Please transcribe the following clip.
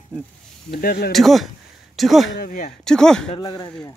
डर लग रहा है। ठीक हो, ठीक हो, भैया, ठीक हो, डर लग रहा है भैया।